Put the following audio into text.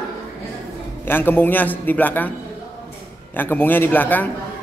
Yang kembungnya di belakang. Yang kembungnya di belakang.